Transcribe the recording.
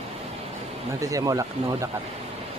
Nanti saya mau dekat.